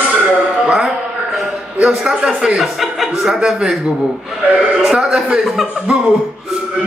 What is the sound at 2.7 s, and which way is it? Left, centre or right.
Chuckle, centre.